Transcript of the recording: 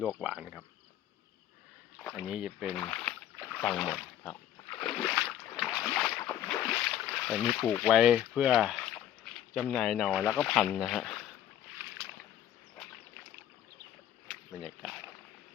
ลวกหวานครับ อันนี้จะเป็น ตังหมดครับ อันนี้ปลูกไว้เพื่อ จำหน่ายหน่อแล้วก็พันธุ์นะฮะ บรรยากาศ